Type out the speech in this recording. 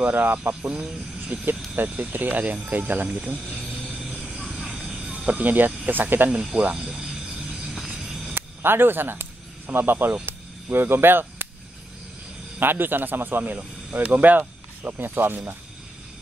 Suara apapun sedikit tadi ada yang kayak jalan gitu. Sepertinya dia kesakitan dan pulang dia. Ngadu sana sama bapak lu. Gue gombel. Ngadu sana sama suami lu. Gue gombel, lo punya suami mah.